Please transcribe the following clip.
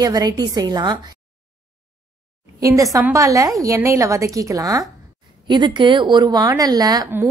Variety செய்யலாம். இந்த சம்பால எண்ணெயில் வதக்கிக்கலாம். இதுக்கு ஒரு வாணல்ல